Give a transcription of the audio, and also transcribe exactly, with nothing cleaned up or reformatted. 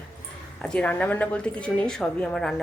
আজকে রান্নাবান্না বলতে কিছু নেই, সবই আমার রান্না।